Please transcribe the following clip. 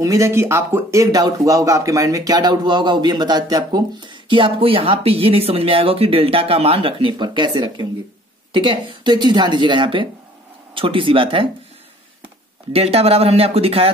उम्मीद है कि आपको एक डाउट हुआ होगा आपके माइंड में, क्या डाउट हुआ होगा वो भी हम बता देते हैं आपको, कि आपको यहाँ पे ये नहीं समझ में आएगा कि डेल्टा का मान रखने पर कैसे रखे होंगे, ठीक है। तो एक चीज ध्यान दीजिएगा, यहाँ पे छोटी सी बात है, डेल्टा बराबर हमने आपको दिखाया।